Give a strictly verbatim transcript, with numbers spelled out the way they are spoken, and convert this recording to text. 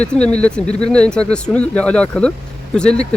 Devletin ve milletin birbirine entegrasyonu ile alakalı özellikle.